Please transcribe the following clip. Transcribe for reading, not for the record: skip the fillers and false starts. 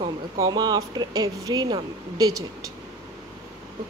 Comma, comma after every digit.